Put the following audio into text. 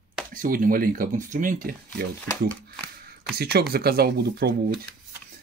Сегодня маленько об инструменте. Я вот купил косячок, заказал, буду пробовать.